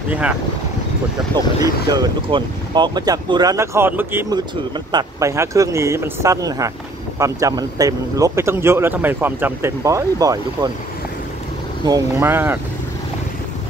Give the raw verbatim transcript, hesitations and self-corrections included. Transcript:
นี่ฮะ ฝนจะตกรีบเดินทุกคน ออกมาจากปุรนครเมื่อกี้มือถือมันตัดไปฮะ เครื่องนี้มันสั้นฮะ ความจำมันเต็ม ลบไปตั้งเยอะแล้วทำไมความจำเต็มบ่อยๆทุกคน งงมาก